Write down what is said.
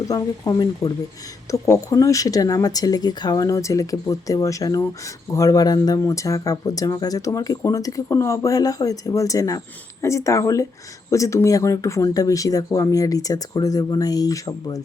তো আমাকে কমেন্ট করবে। তো কখনোই সেটা না। আমার ছেলেকে খাওয়ানো, ছেলেকে পড়তে বসানো, ঘর বারান্দা মোছা, কাপড় জামা কাচা, তোমার কি কোনো দিকে কোনো অবহেলা হয়েছে? বলছে না। আচ্ছা তাহলে? বলছে তুমি এখন একটু ফোনটা বেশি দেখো, আমি আর রিচার্জ করে দেবো না, এই সব বলছে।